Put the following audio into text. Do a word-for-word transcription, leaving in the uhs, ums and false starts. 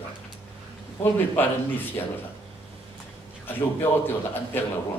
Pulpit par in mi fial la a lu pe o te la an pek lo ruang.